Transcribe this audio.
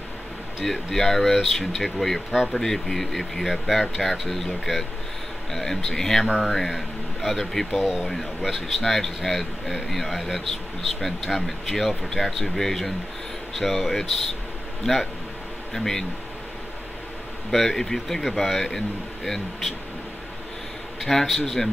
The IRS can take away your property if you have back taxes. Look at MC Hammer and other people. You know, Wesley Snipes has had spent time in jail for tax evasion. So it's not, I mean, but if you think about it, in taxes and